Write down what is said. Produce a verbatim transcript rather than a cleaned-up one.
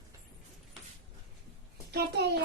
Kata.